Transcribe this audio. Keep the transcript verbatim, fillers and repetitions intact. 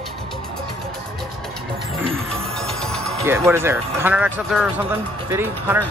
Yeah, what is there? one hundred X up there or something? fifty? one hundred?